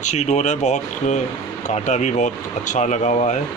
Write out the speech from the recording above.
अच्छी डोर है, बहुत कांटा भी बहुत अच्छा लगा हुआ है।